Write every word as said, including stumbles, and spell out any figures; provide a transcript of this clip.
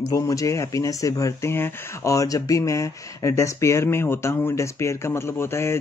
वो मुझे हैप्पीनेस से भरते हैं। और जब भी मैं डेस्पेयर में होता हूँ, डेस्पेयर का मतलब होता है।